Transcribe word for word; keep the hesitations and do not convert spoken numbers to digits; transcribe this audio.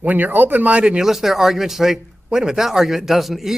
When you're open-minded and you listen to their arguments, you say, wait a minute, that argument doesn't